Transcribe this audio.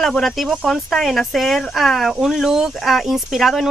Colaborativo consta en hacer un look inspirado en